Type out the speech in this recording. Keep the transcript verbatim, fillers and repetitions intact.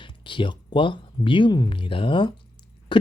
기역과 미음입니다.